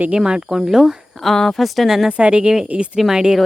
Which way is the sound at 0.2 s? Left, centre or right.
Centre.